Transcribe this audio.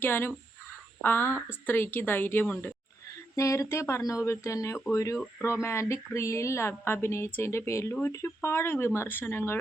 ആ സ്ത്രീക്ക് ധൈര്യമുണ്ട്. നേരത്തെ പറഞ്ഞ പോലെ തന്നെ ഒരു റൊമാൻറ്റിക് റീലിൽ അഭിനയിച്ചതിന്റെ പേരിൽ ഒരുപാട് വിമർശനങ്ങൾ.